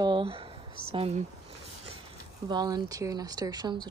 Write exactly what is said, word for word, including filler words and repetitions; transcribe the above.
Some volunteer nasturtiums.